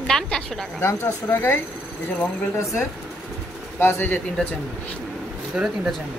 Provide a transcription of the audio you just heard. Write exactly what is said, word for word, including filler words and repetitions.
দাম চারশো টাকা। দাম চারশো টাকায়। এই যে লং বেল্ট আছে, প্লাস এই যে তিনটা চেম্বার, ভিতরে তিনটা চেম্বার।